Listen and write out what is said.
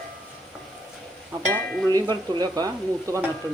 അപ്പോൾ ഉള്ളിയും വെളുത്തുള്ളിയൊക്കെ മൂത്ത് വന്നിട്ടുണ്ട്.